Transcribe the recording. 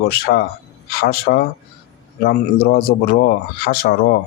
সা, হাসা, রাম র জবর র, হাসা র।